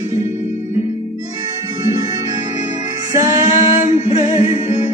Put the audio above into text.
Sempre.